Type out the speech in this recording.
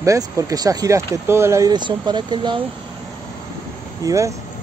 ¿Ves? Porque ya giraste toda la dirección para aquel lado. Y ves,